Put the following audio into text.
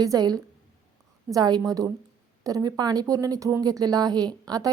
जाईल जाळीमधून. तर मी पाणी पूर्ण निथळून घेतलेलं आहे. आता.